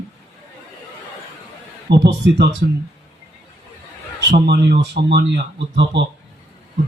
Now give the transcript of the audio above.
উপস্থিত আছেন সম্মানীয় সম্মানীয় অধ্যাপক।